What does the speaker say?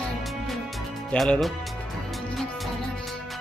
ಇಬ್ಬರು. ಯಾರ್ಯಾರು? ಮಂಜುನಾಥ್ ಸರ್.